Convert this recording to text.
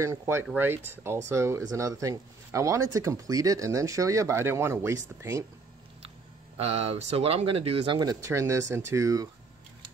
Quite right also is another thing. I wanted to complete it and then show you, but I didn't want to waste the paint. So what I'm going to do is I'm going to turn this into